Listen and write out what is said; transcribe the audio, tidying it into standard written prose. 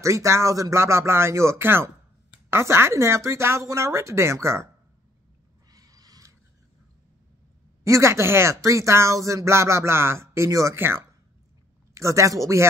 3,000 blah, blah, blah in your account. I said, I didn't have 3,000 when I rented the damn car. You got to have 3,000 blah, blah, blah in your account. Because that's what we have.